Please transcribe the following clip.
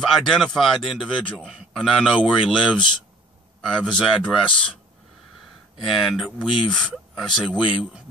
I've identified the individual, and I know where he lives. I have his address, and I say we.